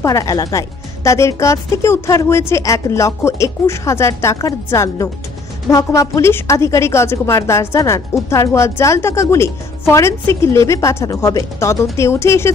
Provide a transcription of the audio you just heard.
পাড়া এলাকায়। তাদের কাছ থেকে উদ্ধার হয়েছে 1,21,000 টাকার জাল নোট। মহকুমা পুলিশ আধিকারিক অজয়কুমার দাস জানান, উদ্ধার হওয়া জাল টাকাগুলি ফরেন্সিক ল্যাবে পাঠানো হবে। তদন্তে উঠে এসেছে।